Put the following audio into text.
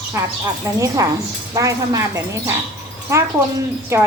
อัดแบบนี้ค่ะป้ายเข้ามาแบบนี้ค่ะ ถ้าคนจอย